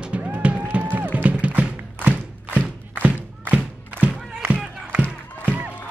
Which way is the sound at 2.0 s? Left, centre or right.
Right.